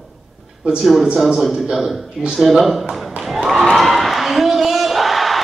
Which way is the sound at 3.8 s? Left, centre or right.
Centre.